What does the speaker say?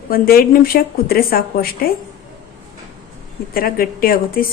1-2 ನಿಮಿಷ ಕುದ್ರೆ ಸಾಕು ಅಷ್ಟೇ. ಈ ಥರ ಗಟ್ಟಿ ಆಗುತ್ತೆ.